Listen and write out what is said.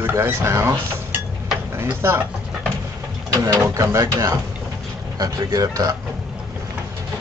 The guy's house, and he stopped. And then we'll come back down after we get up top.